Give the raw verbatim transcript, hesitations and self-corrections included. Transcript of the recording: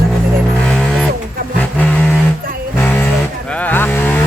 ไม่ได้มาส่งกำลังใจมาช่วยกัน เออ